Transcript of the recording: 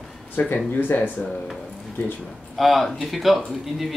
So you can use that as a gauge. Difficult.